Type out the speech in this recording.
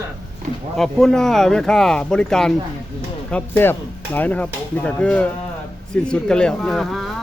ขอบคุณนะแม่ค้าบริการ ครับแซ่บหลายนะครับ นี่ก็คือ สิ้นสุดกันแล้วนะครับ